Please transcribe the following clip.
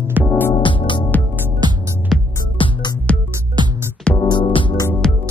(no speech)